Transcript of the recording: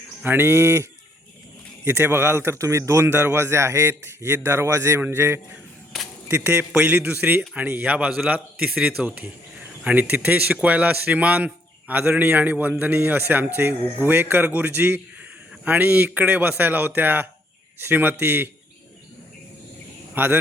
आणि इथे बघाल तर तुम्ही दोन दरवाजे आहेत. हे दरवाजे म्हणजे तिथे पहिली, दुसरी आणि ह्या बाजूला तिसरी, चौथी. आणि तिथे शिकवायला श्रीमान आदरणीय आणि वंदनीय असे आमचे उगवेकर गुरुजी आणि इकडे बसायला होत्या श्रीमती आदरणीय.